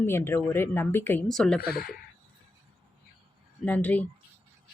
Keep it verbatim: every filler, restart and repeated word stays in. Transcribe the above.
என்ற ஒரு நம்பிக்கையும் சொல்லப்படுது. நன்றி.